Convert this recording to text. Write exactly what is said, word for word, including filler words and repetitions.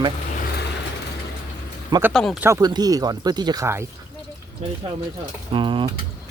ไหม มันก็ต้องเช่าพื้นที่ก่อนเพื่อที่จะขาย ไม่ได้เช่าไม่ได้เช่า อืม